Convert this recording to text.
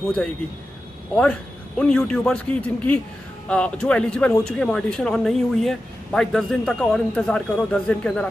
हो जाएगी। और उन यूट्यूबर्स की जिनकी जो एलिजिबल हो चुके हैं, मोनेटाइजेशन ऑन नहीं हुई है, भाई 10 दिन तक का और इंतज़ार करो, 10 दिन के अंदर।